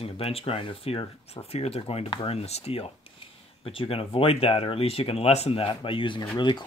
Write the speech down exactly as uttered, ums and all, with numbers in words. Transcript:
A bench grinder fear, for fear they're going to burn the steel. But you can avoid that, or at least you can lessen that, by using a really